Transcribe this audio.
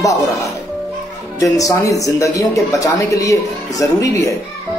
हो रहा है, जो इंसानी जिंदगियों के बचाने के लिए जरूरी भी है।